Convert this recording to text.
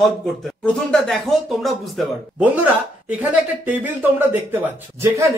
Solve করতে। প্রথমটা দেখো, তোমরা বুঝতে পারবে। বন্ধুরা, এখানে একটা টেবিল তোমরা দেখতে পাচ্ছ, যেখানে